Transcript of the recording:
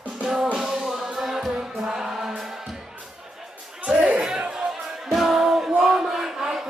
No woman cry. Say. No woman I.